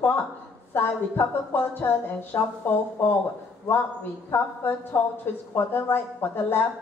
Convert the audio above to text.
Side recover quarter turn and shuffle forward. Rock, recover, toe, twist quarter right, quarter left.